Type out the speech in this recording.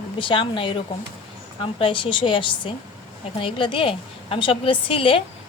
বেশি আম নাই এরকম, আম প্রায় শেষ হয়ে আসছে। এখন এগুলো দিয়ে আমি সবগুলো ছিলে।